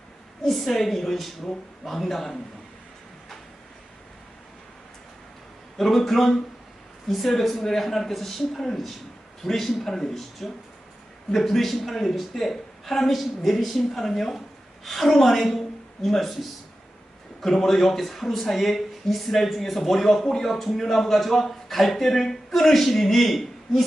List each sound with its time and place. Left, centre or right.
0.4 s speech: centre
5.7 s speech: centre